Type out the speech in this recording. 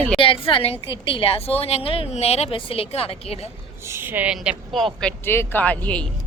വിചാരിച്ച സാധനം കിട്ടിയില്ല. സോ ഞങ്ങൾ നേരെ ബസ്സിലേക്ക് നടക്കുകയാണ്. പക്ഷേ എന്റെ പോക്കറ്റ് കാലിയായി.